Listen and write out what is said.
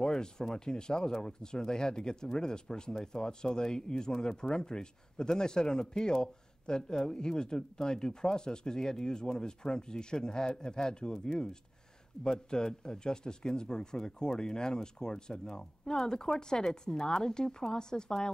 Lawyers for Martinez Salazar were concerned they had to get rid of this person, they thought, so they used one of their peremptories. But then they said on appeal that he was denied due process because he had to use one of his peremptories he shouldn't have had to have used. But Justice Ginsburg for the court, a unanimous court, said no. No, the court said it's not a due process violation.